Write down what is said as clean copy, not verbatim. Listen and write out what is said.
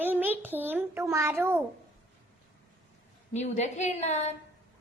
Will meet him tomorrow. मी उद्या खेळणार.